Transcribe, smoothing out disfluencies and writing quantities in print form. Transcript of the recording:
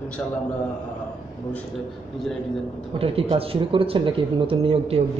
ইনশাআল্লাহ আমরা ভবিষ্যতে নিজেরাই ডিজাইন করতে পারবো। ওটার কি কাজ শুরু করেছেন নাকি নতুন নিয়োগ টিয়োগ?